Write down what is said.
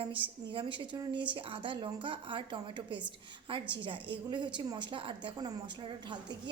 নিরামিষের জন্য নিয়েছি আদা, লঙ্কা আর টমেটো পেস্ট আর জিরা, এগুলোই হচ্ছে মশলা। আর দেখো না, মশলাটা ঢালতে গিয়ে।